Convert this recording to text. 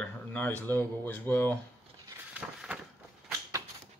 Nice logo as well.